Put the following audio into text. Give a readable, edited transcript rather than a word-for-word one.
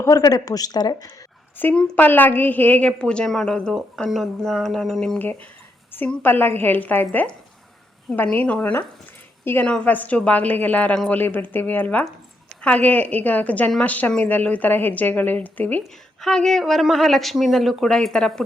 ಹೊರಗಡೆ ಪೂಜ್ತಾರೆ. ಸಿಂಪಲ್ಲಾಗಿ ಹೇಗೆ ಪೂಜೆ ಮಾಡೋದು ಅನ್ನೋದನ್ನ ನಾನು ನಿಮಗೆ ಸಿಂಪಲ್ಲಾಗಿ ಹೇಳ್ತಾ ಇದ್ದೆ. ಬನ್ನಿ ನೋಡೋಣ. ಈಗ ನಾವು ಫಸ್ಟು ಬಾಗಿಲಿಗೆಲ್ಲ ರಂಗೋಲಿ ಬಿಡ್ತೀವಿ ಅಲ್ವಾ, ಹಾಗೆ ಈಗ ಜನ್ಮಾಷ್ಟಮಿದಲ್ಲೂ ಈ ಥರ ಹೆಜ್ಜೆಗಳು ಇಡ್ತೀವಿ. ಹಾಗೆ ವರಮಹಾಲಕ್ಷ್ಮಿನಲ್ಲೂ ಕೂಡ ಈ ಥರ.